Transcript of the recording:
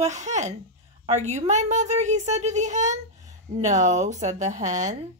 A hen. "Are you my mother?" he said to the hen. "No," said the hen.